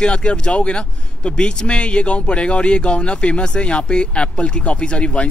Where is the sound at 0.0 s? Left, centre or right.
Centre.